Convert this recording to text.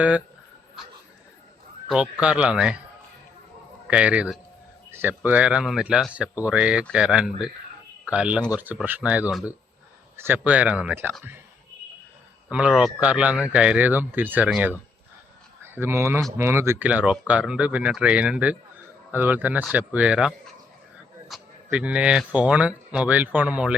Rope കാറിലാണേ കയറിയത്. Step കയറാൻ നിന്നിട്ടില്ല, സ്റ്റെപ്പ് കുറേ കയറാനുണ്ട്. കാലെല്ലാം കുറച്ച് പ്രശ്നമായതുകൊണ്ട് സ്റ്റെപ്പ് കയറാൻ നിന്നില്ല. നമ്മൾ റോപ്പ് കാറിലാണ് കയറിയതും തിരിച്ചിറങ്ങിയതും. ഇത് മൂന്നും മൂന്ന് ദിക്കിലാണ്. റോപ്പ് കാറുണ്ട്, പിന്നെ ട്രെയിനുണ്ട്, അതുപോലെ തന്നെ സ്റ്റെപ്പ് കയറാം. പിന്നെ മൊബൈൽ ഫോണ് മുകളിൽ.